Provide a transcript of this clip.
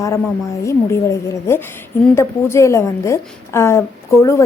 ஆரம்பமாகி முடிவடைகிறது. இந்த பூஜையில் வந்து கொலு.